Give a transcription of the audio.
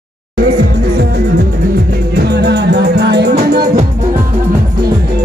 મારા બાપાએ મને.